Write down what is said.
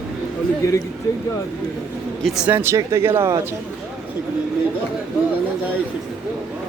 Öyle geri gidecek de hadi geri. Git sen çek de gel ağacı. Meydandan daha iyi çekiyor.